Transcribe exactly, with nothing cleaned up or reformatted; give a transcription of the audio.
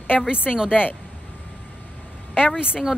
Every single day. Every single